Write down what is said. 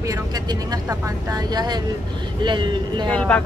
Vieron que tienen hasta pantallas el